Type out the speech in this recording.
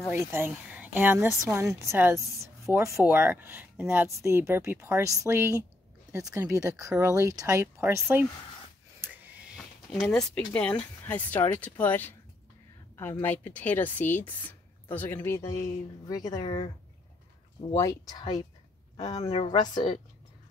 Everything. And this one says 4-4, and that's the Burpee parsley. It's going to be the curly type parsley. And in this big bin, I started to put my potato seeds. Those are going to be the regular white type. They're russet.